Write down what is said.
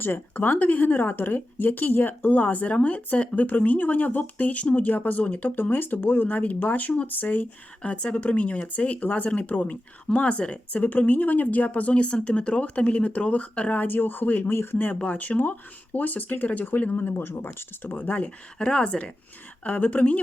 Отже, квантові генератори, які є лазерами, це випромінювання в оптичному діапазоні. Тобто ми з тобою навіть бачимо це випромінювання, цей лазерний промінь. Мазери – це випромінювання в діапазоні сантиметрових та міліметрових радіохвиль. Ми їх не бачимо, ось, оскільки радіохвилі ми не можемо бачити з тобою. Далі, разери. Випромінювання